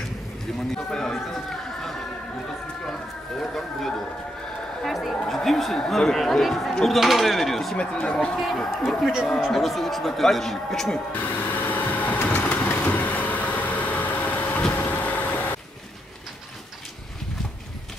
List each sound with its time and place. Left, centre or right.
0.7 s a sound: centre
2.8 s speech: centre
7.7 s speech: centre
8.4 s speech: centre
11.1 s vehicle: left